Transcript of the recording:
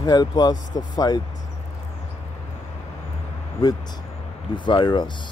Help us to fight with the virus.